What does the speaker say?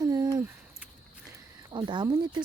는 나뭇잎이.